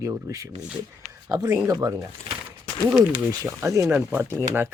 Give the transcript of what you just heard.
ஒரு விஷயம் இது. அப்புறம் இங்கே பாருங்கள், இங்கே ஒரு விஷயம். அது என்னென்னு பார்த்தீங்கன்னா.